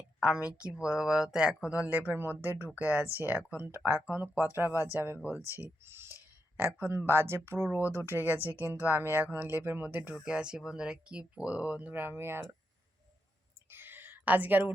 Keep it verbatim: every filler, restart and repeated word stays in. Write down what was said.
আমি কি বলবো বলতো, এখনও লেপের মধ্যে ঢুকে আছি। এখন এখন কটা বাজে আমি বলছি, এখন বাজে পুরো রোদ উঠে গেছে, কিন্তু আমি এখনও লেপের মধ্যে ঢুকে আছি বন্ধুরা। কি বলবো বন্ধুরা, আমি আর আজকে আর।